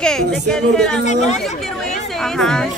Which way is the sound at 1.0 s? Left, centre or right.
Left.